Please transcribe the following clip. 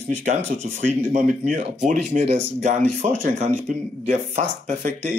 Nicht ganz so zufrieden immer mit mir, obwohl ich mir das gar nicht vorstellen kann. Ich bin der fast perfekte.